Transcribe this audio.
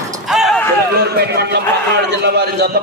చిలకలూరుపేట మండలం, పల్నాడు జిల్లా వారి జత.